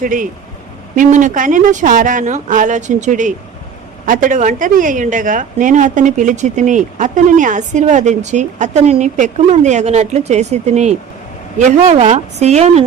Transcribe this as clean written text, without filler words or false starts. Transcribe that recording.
మిమ్మును కనిన శారాను ఆలోచించుడి. అతడు ఒంటరి అయ్యుండగా నేను అతని పిలిచితిని, అతనిని ఆశీర్వదించి అతనిని పెక్కుమంది యగునట్లు చేసితిని. యెహోవా సీయోనును.